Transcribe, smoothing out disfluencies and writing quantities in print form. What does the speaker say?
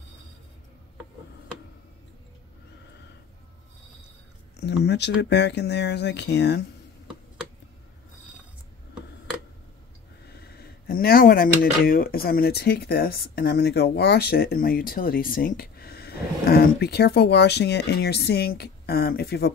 As much of it back in there as I can. And now what I'm going to do is I'm going to take this and I'm going to go wash it in my utility sink. Be careful washing it in your sink. If you've